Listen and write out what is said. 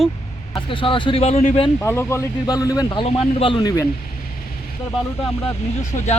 আজকে সরাসরি বালু নেবেন, ভালো কোয়ালিটির বালু নেবেন, ভালো মানের বালু নেবেন। বালুটা আমরা নিজস্ব।